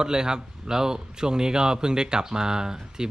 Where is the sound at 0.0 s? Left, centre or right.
Right.